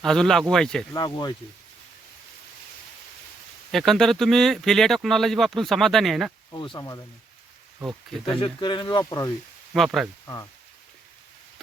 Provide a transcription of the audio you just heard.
अजून लागू व्हायचे आहेत. लागू व्हायचे. एकंदरीत तुम्ही फिलिया टेक्नॉलॉजी वापरून समाधानी आहे ना? हो, समाधानी. ओके. धन्यवाद. इतर शेतकऱ्यांनी बी वापरावी. वापरावी. हां.